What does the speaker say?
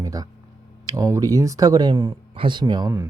우리 인스타그램 하시면.